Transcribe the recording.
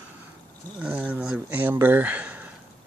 Another amber.